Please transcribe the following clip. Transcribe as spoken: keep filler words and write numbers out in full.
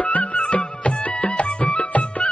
(no speech)